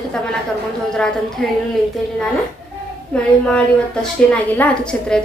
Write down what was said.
ತಮ್ಮನ ಕರ್ಕೊಂಡು ಹೋದ್ರ ಅಂತ ಹೇಳಿ ನಿಂತೇನಿ ನಾನು. ಮಳೆ ಮಾಡಿ ಇವತ್ತು ಅಷ್ಟೇನಾಗಿಲ್ಲ, ಅದಕ್ಕೆ ಛತ್ರಿ.